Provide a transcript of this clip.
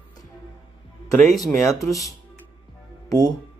3 metros por